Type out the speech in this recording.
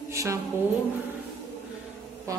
Shampoo.